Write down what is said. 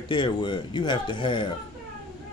There where you have to have.